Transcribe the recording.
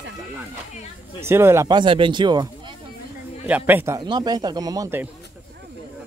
Sí, lo de la panza es bien chivo, va. Y apesta, no apesta como monte.